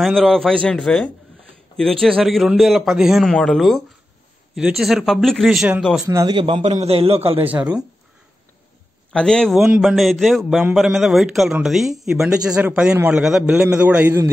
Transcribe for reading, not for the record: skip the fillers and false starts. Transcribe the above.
మహీంద్రా 575 ఇది వచ్చేసరికి 2015 మోడలు. ఇది వచ్చేసరికి పబ్లిక్ రిజిస్ట్రేషన్తో వస్తుంది, అందుకే బంపర్ మీద ఎల్లో కలర్ వేశారు. అదే ఓన్ బండి అయితే బంపర్ మీద వైట్ కలర్ ఉంటుంది. ఈ బండి వచ్చేసరికి 15 మోడల్ కదా, బిల్ల మీద కూడా 5 ఉంది.